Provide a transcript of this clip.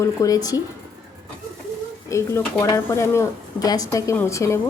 করেছি। এগুলো করার পরে আমি গ্যাসটাকে মুছে নেব।